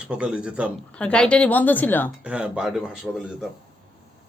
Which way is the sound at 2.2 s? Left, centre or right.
Centre.